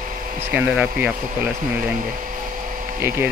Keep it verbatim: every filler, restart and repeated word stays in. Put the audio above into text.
इसके अंदर आप ही आपको कलर्स मिल जाएंगे। एक ये।